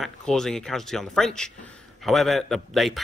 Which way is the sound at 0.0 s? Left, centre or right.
Centre.